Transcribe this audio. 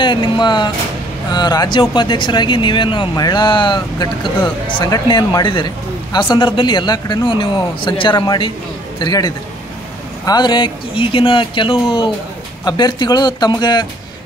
ನಿಮ್ಮ ರಾಜ್ಯ ಉಪಾಧ್ಯಕ್ಷರಾಗಿ ನೀವೇನು ಮಹಿಳಾ ಘಟಕದ ಸಂಘಟನೆಯನ್ನು ಮಾಡಿದ್ದೀರಿ, ಆ ಸಂದರ್ಭದಲ್ಲಿ ಎಲ್ಲ ಕಡೆನೂ ನೀವು ಸಂಚಾರ ಮಾಡಿ ತಿರುಗಾಡಿದ್ದೀರಿ. ಆದರೆ ಈಗಿನ ಕೆಲವು ಅಭ್ಯರ್ಥಿಗಳು ತಮಗೆ